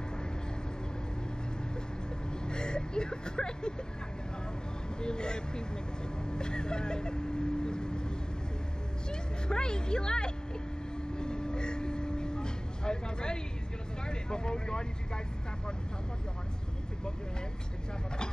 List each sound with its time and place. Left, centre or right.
2.4 s vehicle: left
5.0 s speech: left
6.2 s vehicle: left
9.1 s speech: left
11.1 s vehicle: left
14.0 s speech: left